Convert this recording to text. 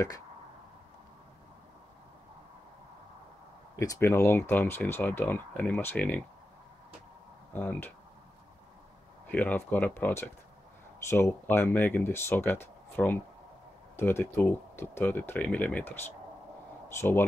It's been a long time since I've done any machining, and here I've got a project. So I am making this socket from 32 to 33 millimeters. So what